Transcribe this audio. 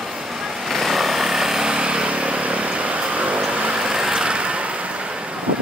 (no speech)